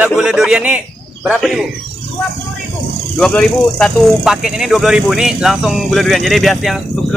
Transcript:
Gula durian ni berapa ni, Bu? 20.000. 20.000 satu paket ini, 20.000 ni langsung gula durian. Jadi biasa yang suka.